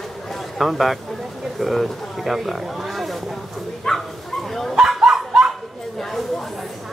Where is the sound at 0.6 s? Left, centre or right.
Centre.